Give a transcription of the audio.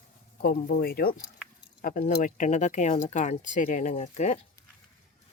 കൊമ്പ് വരും. അപ്പം ഇന്ന് വെട്ടണതൊക്കെ ഞാൻ ഒന്ന് കാണിച്ചു തരികയാണ് നിങ്ങൾക്ക്.